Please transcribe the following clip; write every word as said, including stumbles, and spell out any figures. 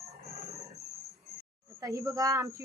आता ही बघा आमची.